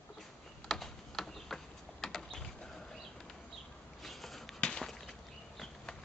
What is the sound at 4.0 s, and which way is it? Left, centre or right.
Walk, centre.